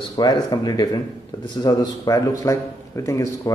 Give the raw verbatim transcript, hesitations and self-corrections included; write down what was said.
Square is completely different. So this is how the square looks like. Everything is square.